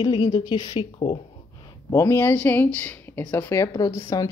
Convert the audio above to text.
Lindo que ficou. Bom, minha gente, essa foi a produção.